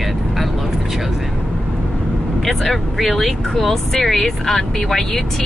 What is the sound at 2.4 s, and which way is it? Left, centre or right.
Speech, centre.